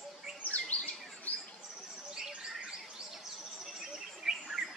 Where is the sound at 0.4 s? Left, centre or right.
Left.